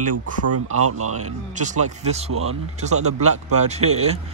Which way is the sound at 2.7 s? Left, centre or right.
Centre.